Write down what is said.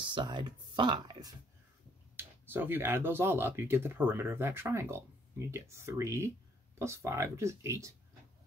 Side 5. So if you add those all up, you get the perimeter of that triangle. You get 3 plus 5, which is 8.